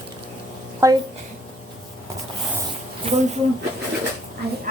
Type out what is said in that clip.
헐. 이건 좀 아니.